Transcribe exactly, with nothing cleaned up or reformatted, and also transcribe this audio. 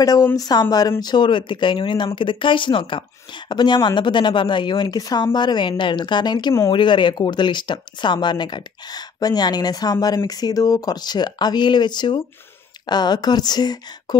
പപ്പടവും സാമ്പാറും ചോറും എത്തിക്കഴിഞ്ഞു. ഇനി നമുക്കിത് കഴിച്ചു നോക്കാം. അപ്പോൾ ഞാൻ വന്നപ്പോൾ തന്നെ പറഞ്ഞു, അയ്യോ എനിക്ക് സാമ്പാർ വേണ്ടായിരുന്നു, കാരണം എനിക്ക് മോര് കറിയാണ് കൂടുതൽ ഇഷ്ടം സാമ്പാറിനെക്കാട്ടി. അപ്പം ഞാനിങ്ങനെ സാമ്പാർ മിക്സ് ചെയ്തു, കുറച്ച് അവിയൽ വെച്ചു, കുറച്ച്.